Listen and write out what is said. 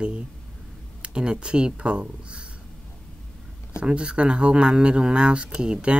In a T pose. So I'm just going to hold my middle mouse key down.